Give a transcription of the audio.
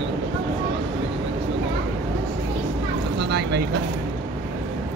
Terug naar Nijmegen.